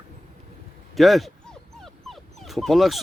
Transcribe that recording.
Gel. Topalak.